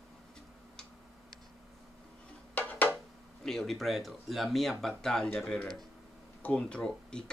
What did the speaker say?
Io ripeto, la mia battaglia contro i